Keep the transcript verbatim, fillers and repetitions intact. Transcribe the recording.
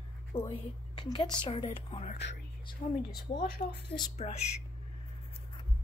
We can get started on our tree. So let me just wash off this brush.